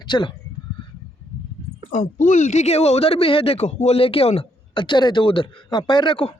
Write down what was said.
चलो। फूल ठीक है, वो उधर भी है, देखो, वो लेके आओ ना, अच्छा रहता उधर। हाँ, पैर रखो।